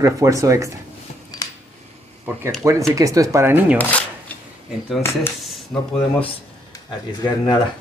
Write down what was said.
Refuerzo extra. Porque acuérdense que esto es para niños. Entonces no podemos arriesgar nada.